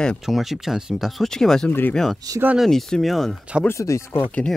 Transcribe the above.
정말 쉽지 않습니다. 솔직히 말씀드리면 시간은 있으면 잡을 수도 있을 것 같긴 해요.